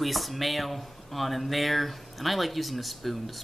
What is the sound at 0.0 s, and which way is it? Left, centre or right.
Speech, centre.